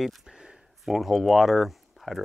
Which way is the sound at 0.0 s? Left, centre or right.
Centre.